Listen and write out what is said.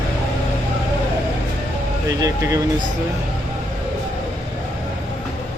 এই যে একটি কেবিন এসছে।